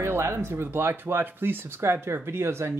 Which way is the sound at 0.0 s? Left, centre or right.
Right.